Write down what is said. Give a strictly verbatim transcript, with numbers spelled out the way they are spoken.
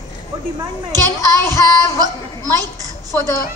Can I have mic for the